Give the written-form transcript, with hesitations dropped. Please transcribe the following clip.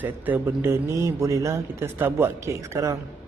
Settle benda ni, bolehlah kita start buat kek sekarang.